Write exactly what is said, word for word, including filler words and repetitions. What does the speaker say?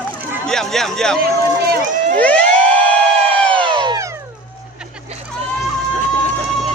เยี่ยมเยี่ยมเยี่ยม